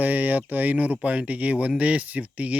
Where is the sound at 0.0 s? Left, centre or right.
Right.